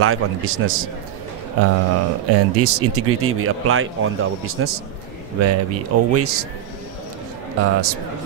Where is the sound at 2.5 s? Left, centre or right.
Right.